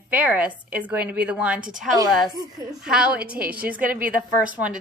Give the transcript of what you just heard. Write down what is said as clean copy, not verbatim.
Ferris is going to be the one to tell us how it tastes. She's going to be the first one to